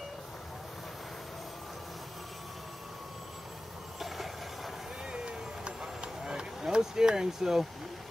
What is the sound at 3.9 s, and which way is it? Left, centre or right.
Vehicle, centre.